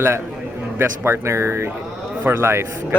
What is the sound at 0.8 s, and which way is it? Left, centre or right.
Speech, right.